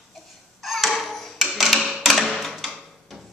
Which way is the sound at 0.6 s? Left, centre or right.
Centre.